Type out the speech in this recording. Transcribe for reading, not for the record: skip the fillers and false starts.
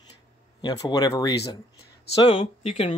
You know, for whatever reason. So you can